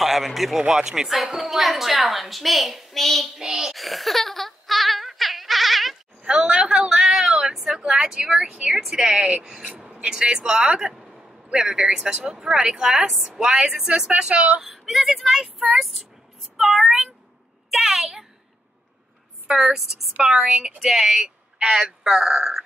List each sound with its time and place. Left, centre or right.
0.0 s speech: centre
0.7 s speech: centre
3.3 s speech: centre
3.7 s a sound: centre
6.2 s a sound: right
7.2 s vehicle: centre
7.6 s a woman's voice: centre
9.7 s a sound: centre
10.0 s speech: centre
13.4 s a woman's voice: right
14.6 s speech: centre
16.5 s meow: centre
17.6 s a sound: centre
19.5 s speech: centre